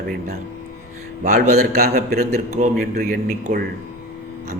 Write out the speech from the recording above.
வேண்டாம். வாழ்வதற்காக பிறந்திருக்கிறோம் என்று எண்ணிக்கொள்.